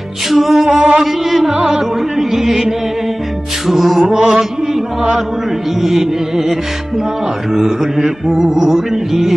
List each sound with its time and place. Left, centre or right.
0.3 s music: centre
0.7 s music: centre
1.0 s music: centre
4.0 s music: centre
5.8 s music: centre
7.5 s music: centre